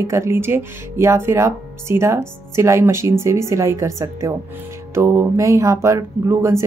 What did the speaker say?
कर लीजिए, या फिर आप सीधा सिलाई मशीन से भी सिलाई कर सकते हो। तो मैं यहाँ पर ग्लू गन से।